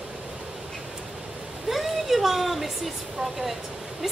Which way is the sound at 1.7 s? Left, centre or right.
Centre.